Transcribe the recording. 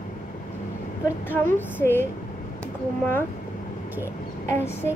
फिर थंब से घुमा के ऐसे।